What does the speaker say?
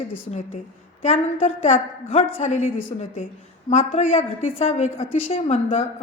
दिसून येते. त्यानंतर त्यात घट झालेली दिसून येते. मात्र या घटीचा वेग अतिशय मंद.